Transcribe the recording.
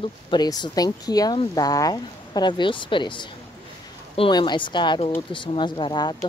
Do preço, tem que andar para ver os preços. Um é mais caro, outros são mais baratos.